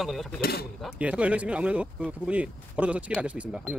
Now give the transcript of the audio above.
거네요. 자꾸 열리는 부분이니까. 예, 자꾸 열려 있으면 아무래도 그 부분이 벌어져서 체결이 안 될 수도 있습니다. 아니면.